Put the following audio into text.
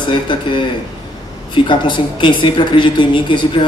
Certa, que é ficar com quem sempre acreditou em mim, quem sempre